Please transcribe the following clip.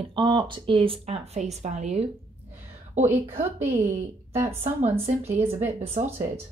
Art is at face value. Or it could be that someone simply is a bit besotted.